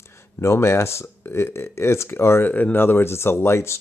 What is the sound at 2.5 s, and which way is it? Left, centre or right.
Speech, left.